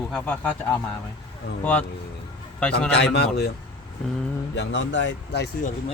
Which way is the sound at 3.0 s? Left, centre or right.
Left.